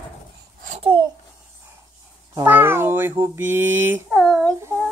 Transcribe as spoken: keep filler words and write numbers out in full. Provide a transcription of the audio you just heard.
Oi, Rubi. Oi.